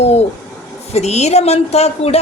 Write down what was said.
శరీరమంతా కూడా.